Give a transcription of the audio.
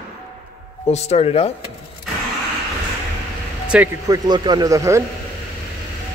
We'll start it up. Take a quick look under the hood.